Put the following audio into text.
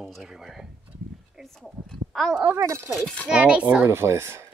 Holes everywhere. There's holes all over the place. All over the place.